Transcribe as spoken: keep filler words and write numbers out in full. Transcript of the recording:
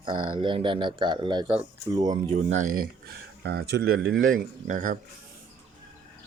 แรงดันอากาศอะไรก็รวมอยู่ใน ชุดเรือนลิ้นเร่งนะครับ